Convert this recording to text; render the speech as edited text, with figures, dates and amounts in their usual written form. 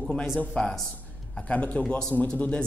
Mas eu faço. Acaba que eu gosto muito do desenho.